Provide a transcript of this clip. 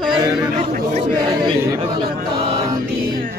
غير المغضوب عليهم ولا الضالين.